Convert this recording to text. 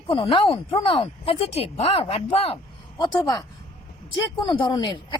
কোনো noun, pronoun, adjective, verb, adverb অথবা যে কোনো ধরনের।